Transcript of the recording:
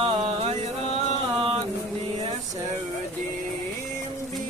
Hayran diye sevdim.